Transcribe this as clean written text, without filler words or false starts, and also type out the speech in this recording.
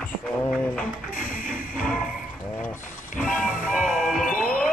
Shrine. Cross.